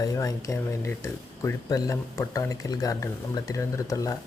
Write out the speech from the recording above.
തൈ വാങ്ങിക്കാൻ വേണ്ടിയിട്ട് കുഴിപ്പള്ളം ബൊട്ടാണിക്കൽ ഗാർഡൻ, നമ്മുടെ തിരുവനന്തപുരത്തുള്ള.